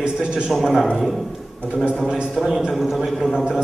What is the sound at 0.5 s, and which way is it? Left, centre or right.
Speech, centre.